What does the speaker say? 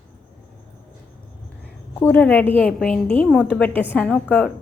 కూర రెడీ అయిపోయింది. మూత పెట్టేసాను. ఒక